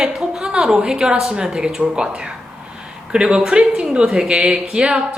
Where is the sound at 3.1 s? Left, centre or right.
Centre.